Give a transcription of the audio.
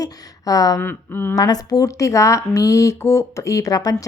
మనస్ఫూర్తిగా మీకు ఈ ప్రపంచం.